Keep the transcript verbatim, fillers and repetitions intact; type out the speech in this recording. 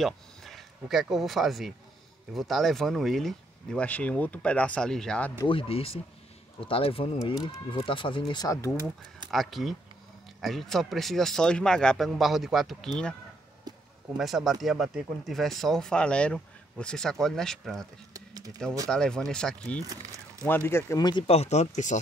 Ó, o que é que eu vou fazer? Eu vou tá levando ele. Eu achei um outro pedaço ali já, dois desse. Vou tá levando ele e vou tá fazendo esse adubo aqui. A gente só precisa só esmagar. Pega um barro de quatro quinas, começa a bater, a bater. Quando tiver só o falero, você sacode nas plantas. Então eu vou tá levando esse aqui. Uma dica que é muito importante, pessoal.